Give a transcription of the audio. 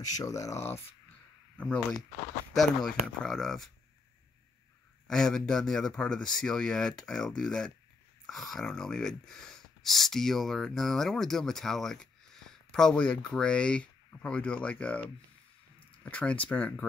Show that off. That I'm really kind of proud of. I haven't done the other part of the seal yet. I'll do that. I don't know, maybe steel or no, I don't want to do a metallic. Probably a gray. I'll probably do it like a transparent gray.